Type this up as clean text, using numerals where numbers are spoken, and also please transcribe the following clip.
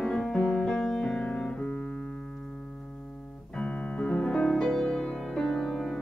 (no speech)